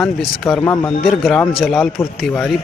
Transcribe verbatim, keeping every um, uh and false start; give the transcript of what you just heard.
विश्वकर्मा मंदिर, ग्राम जलालपुर तिवारी।